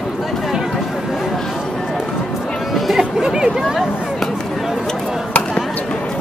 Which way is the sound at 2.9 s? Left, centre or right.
Centre.